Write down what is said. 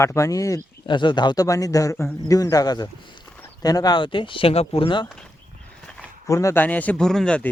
पाणी असं धावतं पाणी देऊन टाकायचं. त्यानं काय होते, शेंगा पूर्ण पूर्ण दाणे असे भरून जाते.